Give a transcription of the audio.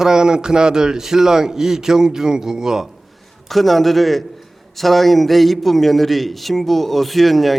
사랑하는 큰아들 신랑 이경준 군과 큰아들의 사랑인 내 이쁜 며느리 신부 어수연 양.